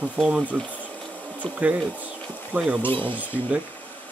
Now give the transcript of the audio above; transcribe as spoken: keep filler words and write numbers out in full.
Performance, it's, it's okay, it's playable on the Steam Deck.